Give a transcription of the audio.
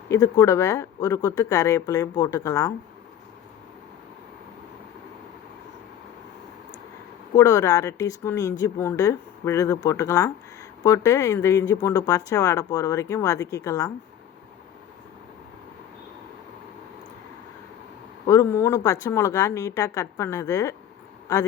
இது கூடவே ஒரு கொத்து கறிவேப்பிலையும் போட்டுக்கலாம். கூட ஒரு அரை டீஸ்பூன் இஞ்சி பூண்டு விழுது போட்டுக்கலாம். போட்டு இந்த இஞ்சி பூண்டு பச்சை வாடை போகிற வரைக்கும் வதக்கிக்கலாம். ஒரு 3 பச்சை மிளகா நீட்டாக கட் பண்ணது. அது.